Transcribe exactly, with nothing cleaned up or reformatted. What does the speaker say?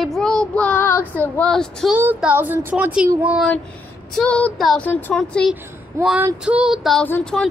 Roblox. It was two thousand twenty-one, two thousand twenty-one, two thousand twenty.